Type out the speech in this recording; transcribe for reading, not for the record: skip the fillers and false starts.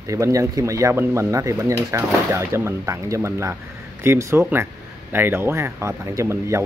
Thì bên Nhân khi mà giao bên mình á, thì bên Nhân sẽ hỗ trợ cho mình, tặng cho mình là kim suốt nè, đầy đủ ha, họ tặng cho mình dầu.